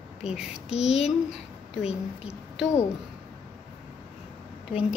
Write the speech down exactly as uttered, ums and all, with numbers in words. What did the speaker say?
fifteen, twenty-two, twenty.